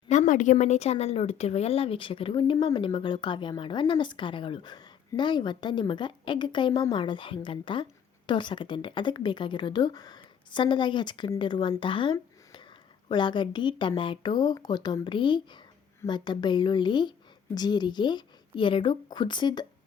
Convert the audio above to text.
ನಮ್ಮ ಅಡುಗೆ ಮನೆ ಚಾನಲ್ ನೋಡುತ್ತಿರುವ ಎಲ್ಲ ವೀಕ್ಷಕರಿಗೂ ನಿಮ್ಮ ಮನೆ ಮಗಳು ಕಾವ್ಯ ಮಾಡುವ ನಮಸ್ಕಾರಗಳು. ನಾ ಇವತ್ತು ನಿಮಗೆ ಎಗ್ ಕೈಮಾ ಮಾಡೋದು ಹೆಂಗಂತ ತೋರ್ಸಕತ್ತೇನೆ ರೀ. ಅದಕ್ಕೆ ಬೇಕಾಗಿರೋದು ಸಣ್ಣದಾಗಿ ಹಚ್ಕೊಂಡಿರುವಂತಹ ಉಳ್ಳಾಗಡ್ಡಿ, ಟೊಮ್ಯಾಟೊ, ಕೊತ್ತಂಬರಿ ಮತ್ತು ಬೆಳ್ಳುಳ್ಳಿ, ಜೀರಿಗೆ, ಎರಡು ಕುದಿಸಿದ.